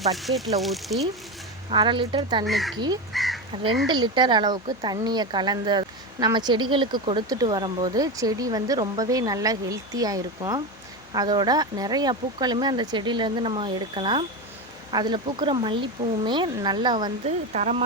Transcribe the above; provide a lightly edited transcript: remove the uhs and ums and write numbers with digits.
பக்கெட்டில் ஊற்றி 1/2 லிட்டர் தண்ணிக்கு 2 லிட்டர் அளவுக்கு தண்ணியை கலந்து நம்ம செடிகளுக்கு கொடுத்துட்டு வரும்போது செடி வந்து ரொம்பவே நல்லா ஹெல்த்தியாக இருக்கும். அதோட நிறையா பூக்களுமே அந்த செடியிலேருந்து நம்ம எடுக்கலாம். அதில் பூக்கிற மல்லிப்பூவுமே நல்லா வந்து தரமாக.